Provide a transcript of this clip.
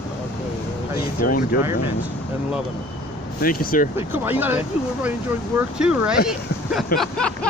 Okay, How do you enjoy Flowing good retirement? now. And loving it. Thank you, sir. Come on, you were probably enjoying work too, right?